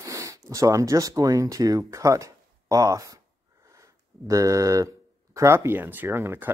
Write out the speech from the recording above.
So I'm just going to cut off the crappy ends here. I'm going to cut